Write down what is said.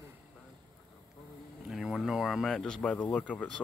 Anyone know where I'm at just by the look of it so